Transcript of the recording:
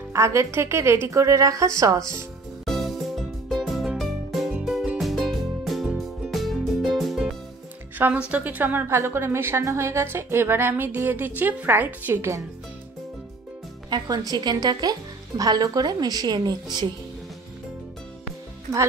আগের থেকে রেডি করে রাখা সস। সমস্ত কিছু আমার ভালো করে মেশানো হয়ে গেছে। এবারে আমি দিয়ে দিচ্ছি ফ্রাইড চিকেন। এখন চিকেনটাকে ভালো করে মিশিয়ে নিচ্ছি। ভালো।